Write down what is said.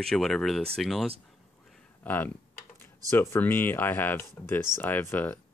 Ratio, whatever the signal is. So for me, I have this. I have a